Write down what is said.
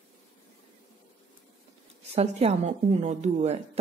Saltiamo 1, 2,